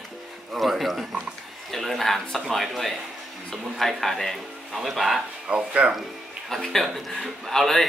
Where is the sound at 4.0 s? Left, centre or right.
Centre.